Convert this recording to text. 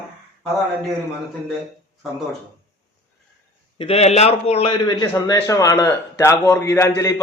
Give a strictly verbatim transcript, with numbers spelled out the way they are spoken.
അതാണ് എന്റെ ഒരു മനസ്സിന്റെ സന്തോഷം. ഇത് എല്ലാവർക്കും ഉള്ള ഒരു വലിയ സന്ദേശമാണ് ടാഗോർ ഗീതാഞ്ജലി.